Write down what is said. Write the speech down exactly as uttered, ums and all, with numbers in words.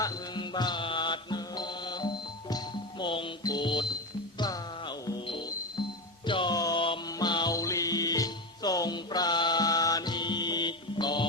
บาท มงกุฎเกล้า จอมเมาลีทรงปราณี